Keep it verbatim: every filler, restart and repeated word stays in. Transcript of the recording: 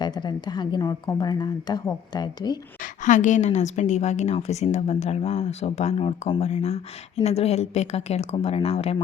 ಇದ್ದಾರೆ ಅಂತ ಹಾಗೆ ನೋಡ್ಕೊಂಬರೋಣ ಅಂತ ಹೋಗ್ತಾ ಇದ್ವಿ. ಹಾಗೆ ನನ್ನ ಹಸ್ಬೆಂಡ್ ಇವಾಗಿನ ಆಫೀಸಿಂದ ಬಂದ್ರಲ್ವ, ಸೊ ಬಾ ನೋಡ್ಕೊಂಬರೋಣ, ಏನಾದರೂ ಹೆಲ್ಪ್ ಬೇಕಾ ಕೇಳ್ಕೊಂಬರೋಣ, ಅವರೇ.